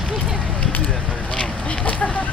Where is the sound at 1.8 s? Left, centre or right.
Left.